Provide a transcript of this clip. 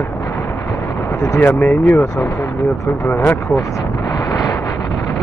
To do a menu or something from an aircraft.